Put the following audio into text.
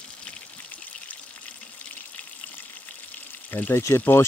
Pamiętajcie, po